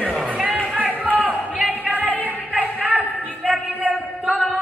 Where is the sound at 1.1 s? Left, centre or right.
Right.